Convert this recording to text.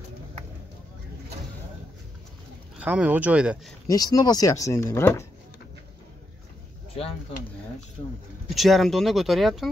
Hamma yo'q joyida. Nechta tonna bosyapsiz endi, брат? 3,5 tonna, 3 tonna. 3,5 tonna ko'taryaptimi?